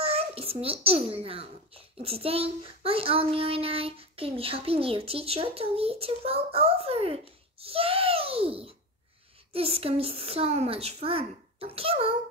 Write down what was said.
It's me, Elo, and today my owner and I are going to be helping you teach your doggy to roll over. Yay! This is going to be so much fun. Now, Kilo,